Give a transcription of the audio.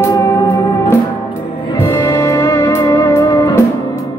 だけ。